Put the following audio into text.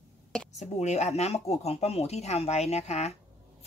สบู่เหลวอาบน้ำมะกรูดของป้าหมูที่ทำไว้นะคะ